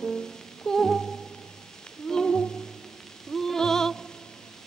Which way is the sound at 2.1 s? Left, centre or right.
Left.